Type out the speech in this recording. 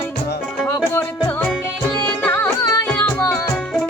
খবর তো নিলে না আমার।